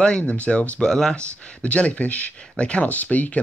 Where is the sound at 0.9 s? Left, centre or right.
Centre.